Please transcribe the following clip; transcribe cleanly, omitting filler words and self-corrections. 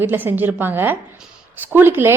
வீட்டில் செஞ்சுருப்பாங்க. ஸ்கூலுக்கு.